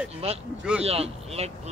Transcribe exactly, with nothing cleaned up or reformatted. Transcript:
Good. Yeah, like.